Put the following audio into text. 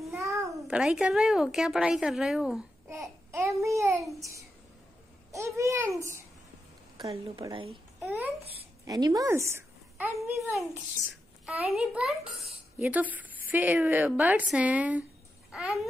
पढ़ाई कर रहे हो? क्या पढ़ाई कर रहे हो? कर लो पढ़ाई। एनिमल्स। ये तो बर्ड्स हैं।